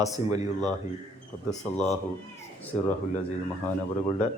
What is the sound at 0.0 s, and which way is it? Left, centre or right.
Speech, centre.